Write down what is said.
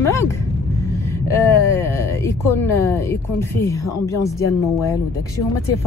Mug يكون فيه ambiance ديال نويل وداكشي. هما.